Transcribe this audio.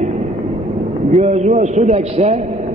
Gözüne su dökse.